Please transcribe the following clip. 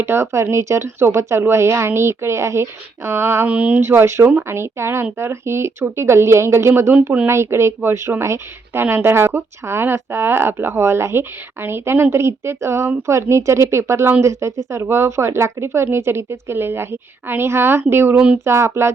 Furniture सोबत चालू आहे आणि इकडे आहे वॉशरूम आणि त्यानंतर ही छोटी गल्ली आहे. गल्लीमधून पुन्हा इकडे एक वॉशरूम आहे. त्यानंतर हा खूप छान असा आपला हॉल आहे आणि त्यानंतर इथेच फर्निचर हे पेपर लावून दिसत आहे. ते सर्व लाकडी फर्निचर इथेच केलेले आहे आणि हा देवरूमचा आपला.